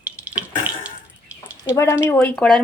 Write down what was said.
এবার আমি ওই কড়ার।